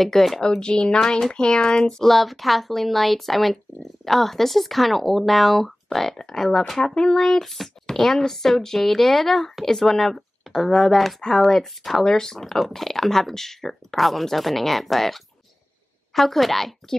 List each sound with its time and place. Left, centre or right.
0.0 s speech: centre
0.4 s speech: left
1.0 s speech: centre
2.0 s speech: centre
7.0 s speech: centre